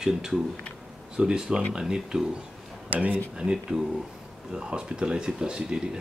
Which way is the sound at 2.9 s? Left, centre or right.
Right.